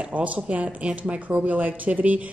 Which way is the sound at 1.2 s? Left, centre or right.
Right.